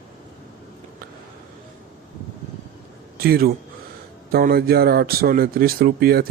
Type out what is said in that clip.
જીરું 3830 રૂપિયાથી.